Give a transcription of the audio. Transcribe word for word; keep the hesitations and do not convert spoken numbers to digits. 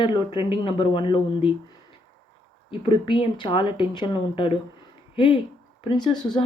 Trending number వన్లో ఉంది. ఇప్పుడు పిఎం చాలా టెన్షన్లో ఉంటాడు. హే ప్రిన్సెస్ సుజాన్.